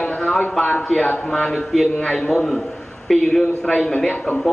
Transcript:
ហើយបានជាអាត្មានិទានថ្ងៃមុនពីរឿងស្រីម្នាក់កំពុង។